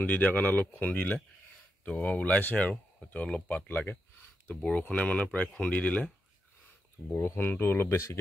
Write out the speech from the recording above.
দি দিয়াৰ কাৰণে অলপ খুন্দিলে, তো ওলাইছে আৰু তো অলপ পাতলাকৈ। তো বৰষুণে মানে প্ৰায় খুন্দি দিলে, বৰষুণটো অলপ বেছিকৈ।